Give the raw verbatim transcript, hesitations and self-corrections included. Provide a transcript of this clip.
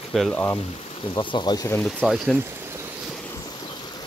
Quellarm, den wasserreicheren bezeichnen.